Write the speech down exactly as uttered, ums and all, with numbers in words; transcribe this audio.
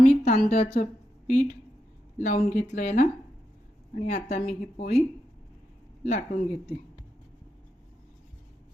मी तांदळाचं पीठ लावून घेतलं याला आणि आता मी ही पोळी लाटून घेते.